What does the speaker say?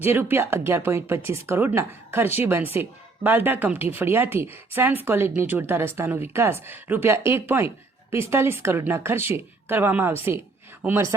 જે રૂપિયા 11.25 કરોડના ખર્ચે બનશે. બાલદા કમઠી ફળિયાથી સાયન્સ કોલેજને જોડતા રસ્તાનો વિકાસ રૂપિયા 1.45 કરોડના ખર્ચે કરવામાં આવશે. ઉમર.